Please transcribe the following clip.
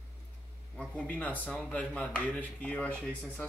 Uma combinação das madeiras que eu achei sensacional.